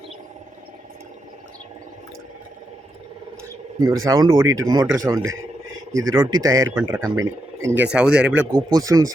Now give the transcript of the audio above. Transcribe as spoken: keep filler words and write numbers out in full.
இங்கே ஒரு சவுண்டு ஓடிட்டு இருக்கு, மோட்ரு சவுண்டு. இது ரொட்டி தயார் பண்ணுற கம்பெனி. இங்கே சவுதி அரேபியாவில் குப்பூசுன்னு.